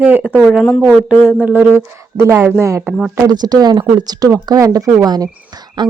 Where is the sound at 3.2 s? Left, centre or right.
Right.